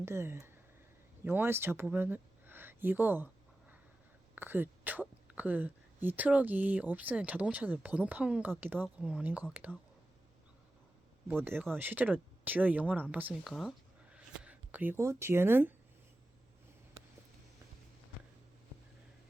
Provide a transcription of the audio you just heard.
근데 영화에서 잘 보면은 이거 이 트럭이 없앤 자동차들 번호판 같기도 하고 아닌 것 같기도 하고. 뭐 내가 실제로 뒤에 영화를 안 봤으니까. 그리고 뒤에는.